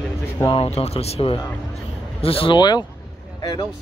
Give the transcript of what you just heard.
Вау, там красивое. This is oil?